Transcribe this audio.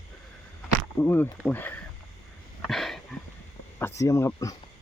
อุ้ยอุ้ย อัดเสียมครับ